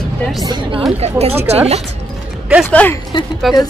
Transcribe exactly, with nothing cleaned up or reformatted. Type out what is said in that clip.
ደርሰናል። ገዝቼላት ገዝታ።